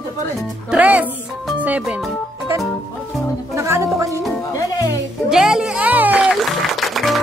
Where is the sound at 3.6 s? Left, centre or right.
Right.